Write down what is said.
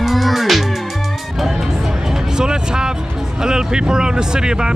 So let's have a little peep around the city of